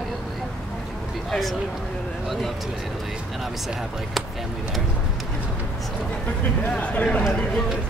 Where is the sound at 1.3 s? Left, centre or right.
Centre.